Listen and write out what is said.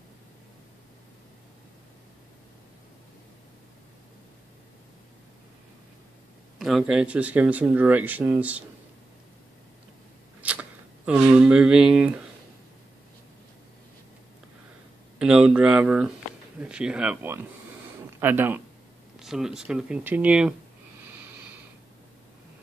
Okay, just giving some directions on removing an old driver if you have one. I don't. So let's go to continue.